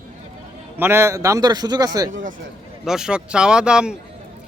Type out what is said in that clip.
মানে দাম দরের সুযোগ আছে? দর্শক, চাওয়া দাম।